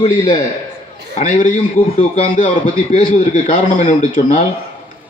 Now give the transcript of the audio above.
வெளியில அனைவரையும் கூப்பிட்டு உட்கார்ந்து அவரை பற்றி பேசுவதற்கு காரணம் என்னவென்று சொன்னால்,